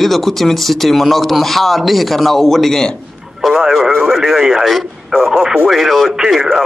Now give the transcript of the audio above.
Ku timid Sitey Manoog, maxaa dhihi karnaa oo uga dhigan yahay? Wallaahi wuxuu uga dhigan yahay qof weyn oo tiir ah.